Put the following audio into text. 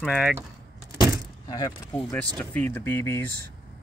Mag. I have to pull this to feed the BBs.